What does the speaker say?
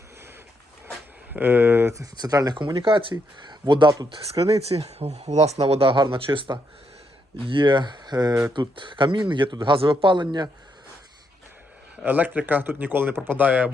Центральних комунікацій. Вода тут з криниці, власна вода гарна, чиста. Є тут камін, є тут газове палення. Електрика тут ніколи не пропадає.